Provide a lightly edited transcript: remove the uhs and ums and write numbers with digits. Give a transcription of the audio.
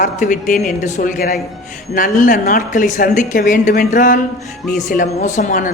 பார்த்துவிட்டேன் என்று சொல்கிறாய். நல்ல நாட்களை சந்திக்க வேண்டுமென்றால் நீ சில மோசமான